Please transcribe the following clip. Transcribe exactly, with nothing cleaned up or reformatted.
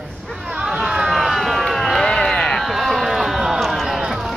Yeah.